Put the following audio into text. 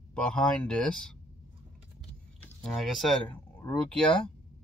Behind this. And like I said, Rukia.